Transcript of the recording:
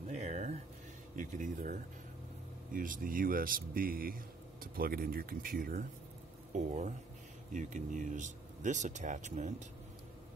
There, you could either use the USB to plug it into your computer, or you can use this attachment.